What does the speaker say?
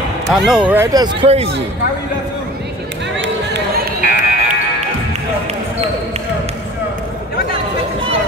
I know, right? That's crazy.